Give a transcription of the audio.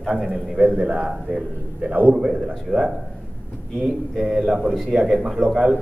Están en el nivel de la urbe, de la ciudad, y la policía, que es más local,